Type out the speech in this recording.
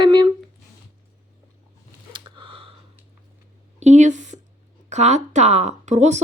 Из кота.